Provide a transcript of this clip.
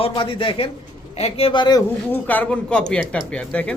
নরমাদি দেখেন, একেবারে হুবহু কার্বন কপি একটা পেয়ার দেখেন।